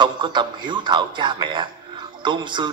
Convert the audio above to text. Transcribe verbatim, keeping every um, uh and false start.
Không có tâm hiếu thảo cha mẹ, tôn sư.